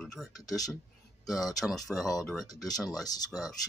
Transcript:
Direct Edition. The channel is Fred Hall Direct Edition. Like, subscribe, share.